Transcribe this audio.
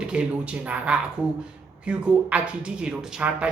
တကယ်လိုချင်တာကအခု Hugo Ekitike တို့တခြားတိုက်